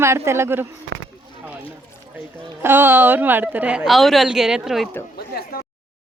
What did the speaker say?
ಮಾಡ್ತಾಯಿಲ್ಲ ಗುರು. ಅವ್ರು ಮಾಡ್ತಾರೆ. ಅವರು ಅಲ್ಲಿ ಗೆರೆ ಹತ್ರ ಹೋಯ್ತು.